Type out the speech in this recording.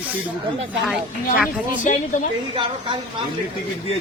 ভাই চা খাচ্ছি। টিকিট দিয়ে।